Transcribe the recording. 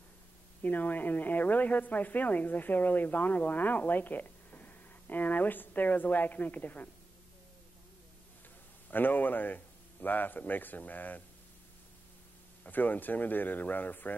You know, and it really hurts my feelings. I feel really vulnerable, and I don't like it. And I wish there was a way I could make a difference. I know when I laugh, it makes her mad. I feel intimidated around her friends.